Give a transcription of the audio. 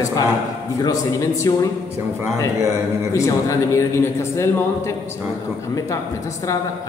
Di grosse dimensioni. Siamo fra Andria e Minervino. Qui siamo tra Andria, Minervino e Castel del Monte, siamo ecco. A metà strada.